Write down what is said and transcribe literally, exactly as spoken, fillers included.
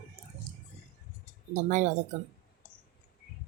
இந்த மாதிரி வதக்கணும்.